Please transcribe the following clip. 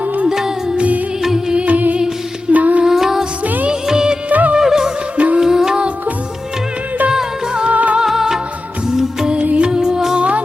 నా స్నేహితుడు నాకుండగా అంతయు.